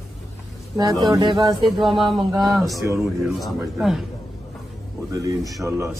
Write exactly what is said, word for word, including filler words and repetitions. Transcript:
میں تہاڈے واسطے دعاواں منگاں۔ اسیں اوہنوں ہیرو سمجھدے ہاں۔ اوہدے لئی انشاءاللہ۔